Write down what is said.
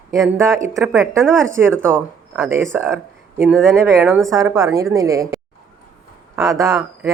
എന്താ ഇത്ര പെട്ടെന്ന് വരച്ചു തീർത്തോ? അതേ സാർ, ഇന്ന് തന്നെ വേണമെന്ന് സാറ് പറഞ്ഞിരുന്നില്ലേ? അതാ.